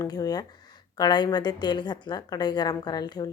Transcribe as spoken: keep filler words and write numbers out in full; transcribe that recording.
घेऊया. कढाईमध्ये तेल घातलं, कढई गरम करायला ठेवली.